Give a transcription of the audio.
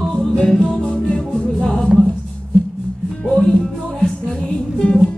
De todo te burlabas, hoy ignoras cariño.